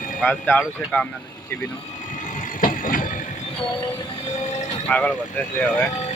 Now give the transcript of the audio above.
હાલ ચાલુ છે કામ જેસીબીનું, આગળ વધે છે હવે.